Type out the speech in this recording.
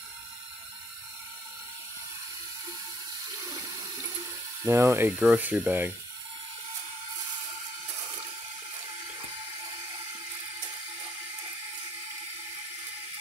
Now a grocery bag.